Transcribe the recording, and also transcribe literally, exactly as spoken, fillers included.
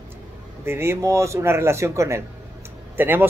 Vivimos una relación con Él. Tenemos